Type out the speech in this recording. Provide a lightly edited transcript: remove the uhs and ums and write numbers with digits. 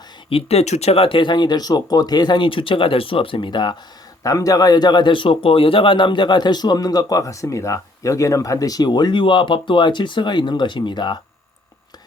이때 주체가 대상이 될 수 없고 대상이 주체가 될 수 없습니다. 남자가 여자가 될 수 없고 여자가 남자가 될 수 없는 것과 같습니다. 여기에는 반드시 원리와 법도와 질서가 있는 것입니다.